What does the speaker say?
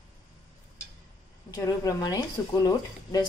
જરૂર પ્રમાણે સૂકો લોટ ડસ્ટ.